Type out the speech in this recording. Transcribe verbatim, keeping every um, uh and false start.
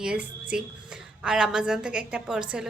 এসেছি। আর আমাজন থেকে একটা পার্সেল।